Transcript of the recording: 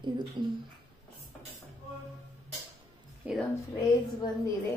ಇದೊಂದು ಫ್ರೇಸ್ ಬಂದಿದೆ.